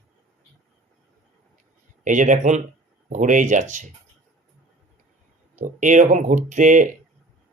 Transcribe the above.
এই যে দেখুন, ঘুরেই যাচ্ছে। তো এরকম ঘুরতে।